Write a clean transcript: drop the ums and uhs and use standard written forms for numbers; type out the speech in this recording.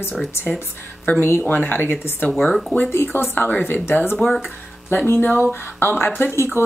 Or tips for me on how to get this to work with EcoStyler. If it does work, let me know. I put Eco